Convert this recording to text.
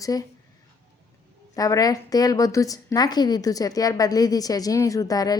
છે. આપણે તેલ બધું જ નાખી દીધું છે. ત્યારબાદ લીધી છે ઝીણી સુધારેલી.